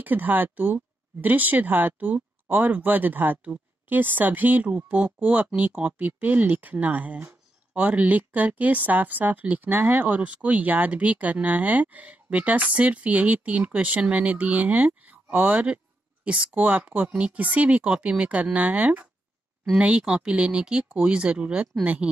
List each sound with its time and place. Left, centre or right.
0.0 s a woman's voice: right